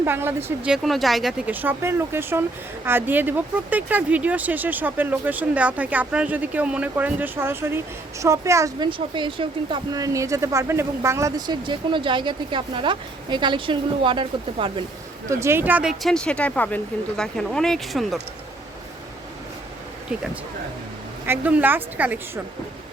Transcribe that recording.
বাংলাদেশের যে কোনো জায়গা থেকে। শপের লোকেশন দিয়ে দিব, প্রত্যেকটা ভিডিও শেষে শপের লোকেশন দেওয়া থাকে। আপনারা যদি কেউ মনে করেন যে সরাসরি শপে আসবেন, শপে এসেও কিন্তু আপনারা নিয়ে যেতে পারবেন এবং বাংলাদেশের যে কোনো জায়গা থেকে আপনারা এই কালেকশনগুলো অর্ডার করতে পারবেন। তো যেইটা দেখছেন সেটাই পাবেন কিন্তু। দেখেন অনেক সুন্দর। ঠিক আছে, একদম লাস্ট কালেকশন।